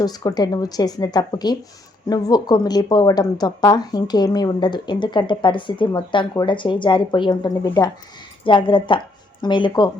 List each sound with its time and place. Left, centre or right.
0.0 s speech: centre